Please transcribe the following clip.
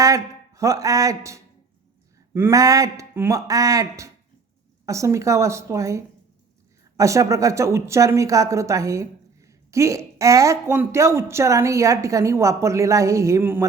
At, ह at, mat, म at असं मी का वाचतो आहे? अशा प्रकारचा उच्चार मी का करत आहे की ॲ कोणत्या उच्चाराने या ठिकाणी वापरलेला आहे हे मला.